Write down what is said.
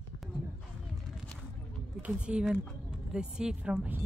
You can see even the sea from here.